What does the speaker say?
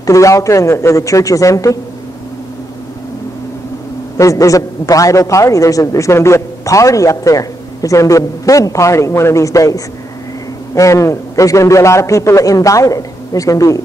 To the altar and the church is empty? There's a bridal party. There's going to be a party up there. There's going to be a big party one of these days. And there's going to be a lot of people invited. There's going to be